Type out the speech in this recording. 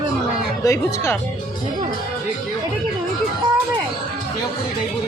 দই ফুচকা। এটা কি দই ফুচকা হবে?